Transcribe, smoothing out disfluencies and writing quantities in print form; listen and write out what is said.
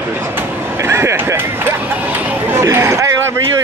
I ain't gonna lie, bro, you.